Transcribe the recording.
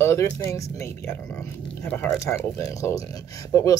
Other things, maybe, I don't know. I have a hard time opening and closing them, but we'll